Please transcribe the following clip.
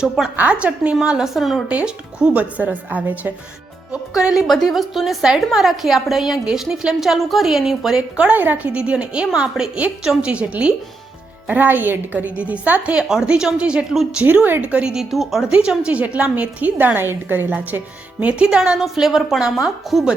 પણ આ ચટણીમાં લસણનો ટેસ્ટ ખૂબ જ સરસ આવે છે. ચોપ કરેલી બધી વસ્તુને સાઈડમાં રાખી આપણે અહીંયા ગેસની ફ્લેમ ચાલુ કરી, એની ઉપર એક કડાઈ રાખી દીધી અને એમાં આપણે 1 ચમચી જેટલી રાઈ એડ કરી દીધી, સાથે અડધી ચમચી જેટલું જીરું એડ કરી દીધું, અડધી ચમચી જેટલા મેથી દાણા એડ કરેલા છે. મેથી દાણાનો ફ્લેવર પણ આમાં ખૂબ જ